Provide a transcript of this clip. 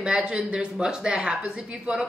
Imagine there's much that happens if you photo.